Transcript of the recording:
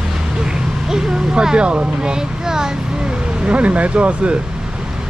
你快掉了，没做事。因为你没做事。